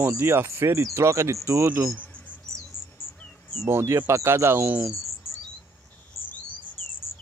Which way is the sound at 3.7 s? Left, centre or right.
Right.